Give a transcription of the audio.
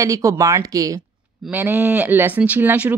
अली को बांट के मैंने लहसुन छीलना शुरू।